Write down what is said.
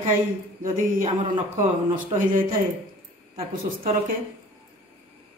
ଖାଇ ଯଦି ଆମର ନଖ ନଷ୍ଟ ହୋଇଯାଇଥାଏ, ତାକୁ ସୁସ୍ଥ ରଖେ।